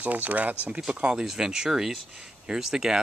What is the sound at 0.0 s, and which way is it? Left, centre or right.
Speech, right.